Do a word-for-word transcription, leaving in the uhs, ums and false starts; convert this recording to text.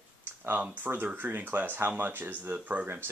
Um, for the recruiting class, how much is the program